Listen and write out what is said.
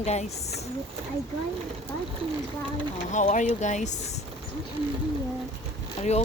Guys. I got you guys. Oh, how are you guys? I'm here. Are you